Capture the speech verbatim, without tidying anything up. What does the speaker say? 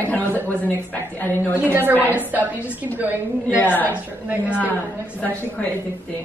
I kind of was, wasn't expecting. I didn't know what to You never want to expect. stop. You just keep going next, Yeah. next, next escape room, next. Yeah, it's actually quite addicting.